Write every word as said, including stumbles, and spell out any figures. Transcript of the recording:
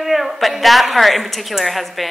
But that part in particular has been.